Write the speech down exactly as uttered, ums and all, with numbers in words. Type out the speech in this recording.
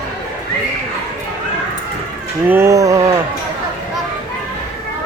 우와.